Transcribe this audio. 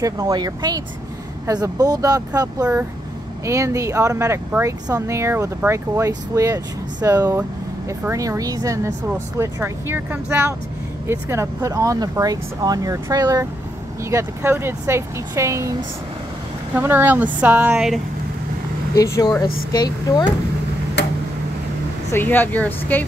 Chipping away your paint. Has a bulldog coupler and the automatic brakes on there with the breakaway switch. So if for any reason this little switch right here comes out, it's going to put on the brakes on your trailer. You got the coated safety chains. Coming around the side is your escape door. So you have your escape